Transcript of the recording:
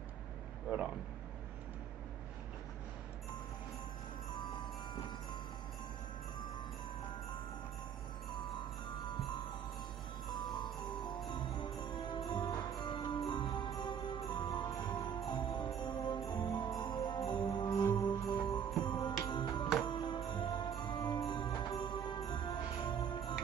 Run.